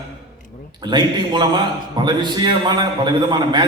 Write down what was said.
Lighting மூலமாக பல விஷயமான பல விதமான.